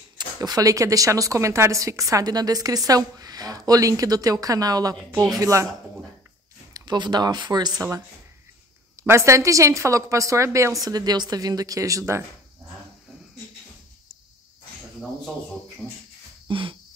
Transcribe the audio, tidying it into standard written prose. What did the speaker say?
Eu falei que ia deixar nos comentários fixado e na descrição o link do teu canal lá, pro povo ir lá. O povo dar uma força lá. Bastante gente falou que o pastor é benção de Deus tá vindo aqui ajudar. Ajudar uns aos outros, né?